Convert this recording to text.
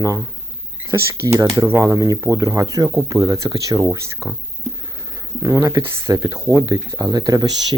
Це шкіра дарувала мені подруга, а цю я купила, це Качоровська. Ну, вона під все підходить, але треба ще.